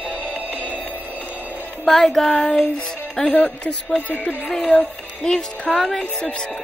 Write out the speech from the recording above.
Bye guys. I hope this was a good video. Leave comments, subscribe.